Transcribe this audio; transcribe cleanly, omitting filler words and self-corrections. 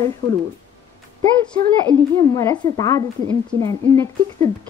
الحلول. ثالث شغلة اللي هي ممارسة عادة الامتنان، إنك تكتب.